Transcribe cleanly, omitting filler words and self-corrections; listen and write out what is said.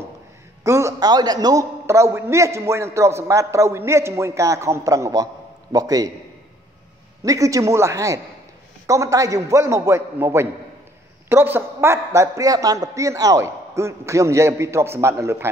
គឺឲ្យអ្នកនោះត្រូវវិនាសជាមួយនឹងទ្រព្យសម្បត្តិត្រូវវិនាសជាមួយនឹងការខំប្រឹងរបស់គេនេះគឺជាមូលហេតុក៏ប៉ុន្តែយើងវិលមកវិញទ្រព្យសម្បត្តិដែលព្រះបានប្រទានឲ្យគឺខ្ញុំនិយាយអំពីទ្រព្យសម្បត្តិនៅលើផែន។